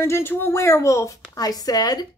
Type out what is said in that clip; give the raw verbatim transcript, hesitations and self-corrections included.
Turned into a werewolf, I said.